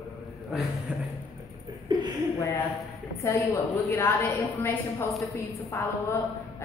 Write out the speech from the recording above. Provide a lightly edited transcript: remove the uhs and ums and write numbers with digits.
Well, tell you what, we'll get all that information posted for you to follow up.